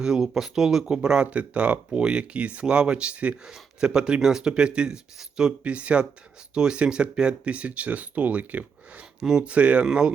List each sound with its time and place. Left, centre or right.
0.0 s speech: centre